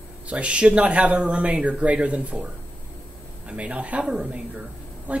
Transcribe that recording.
So I should not have a remainder greater than 4. I may not have a remainder. Like